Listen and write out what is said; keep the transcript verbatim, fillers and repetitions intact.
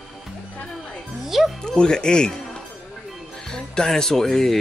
Yoo-hoo. Oh, look at egg. Dinosaur egg.